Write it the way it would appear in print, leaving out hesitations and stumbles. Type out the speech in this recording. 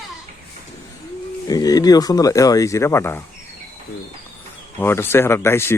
এটিও সুন্দর লাগে। এই যেটা পাটা, ও এটা চেহারা ডাইসি।